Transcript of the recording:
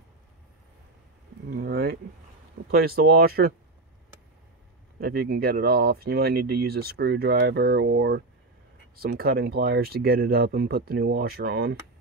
Alright, replace the washer. If you can get it off, you might need to use a screwdriver or some cutting pliers to get it up and put the new washer on.